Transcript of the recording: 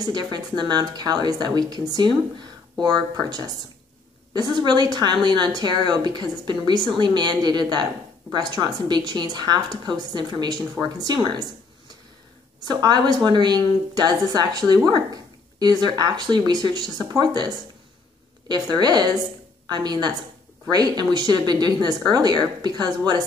A difference in the amount of calories that we consume or purchase. This is really timely in Ontario because it's been recently mandated that restaurants and big chains have to post this information for consumers. So I was wondering, does this actually work? Is there actually research to support this? If there is, I mean, that's great, and we should have been doing this earlier because what a